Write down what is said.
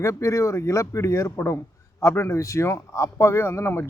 மிகப்பெரிய ஒரு இழப்பீடு ஏற்படும் அப்படின்ற விஷயம் அப்போவே வந்து நம்ம.